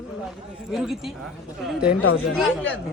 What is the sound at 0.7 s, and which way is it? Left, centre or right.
A woman's voice, centre.